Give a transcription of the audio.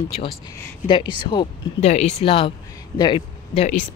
Diyos. There is hope, there is love, there is